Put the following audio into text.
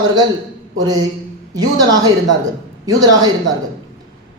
அவர்கள் ஒரு யூதனாக இருந்தார்கள், யூதராக இருந்தார்கள்.